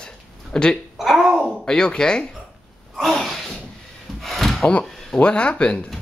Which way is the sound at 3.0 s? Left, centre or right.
Centre.